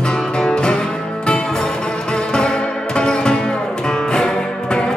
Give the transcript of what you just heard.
(no speech)